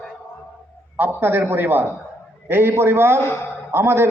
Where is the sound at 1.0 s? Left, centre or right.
Right.